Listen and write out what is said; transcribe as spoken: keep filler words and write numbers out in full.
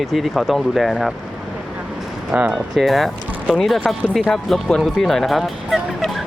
ที่ที่เขาต้องดูแลนะครับ อ่าโอเคนะ ตรงนี้ด้วยครับคุณพี่ครับรบกวนคุณพี่หน่อยนะครับ